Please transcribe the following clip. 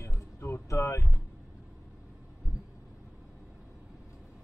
Tutaj.